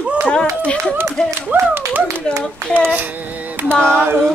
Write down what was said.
그렇게 마음.